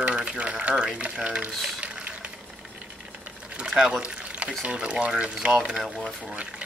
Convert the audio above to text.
If you're in a hurry, because the tablet takes a little bit longer to dissolve than it will if it were.